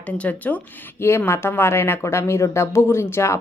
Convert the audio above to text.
పాటించవచ్చు. ఏ మతం వారైనా కూడా మీరు డబ్బు గురించా.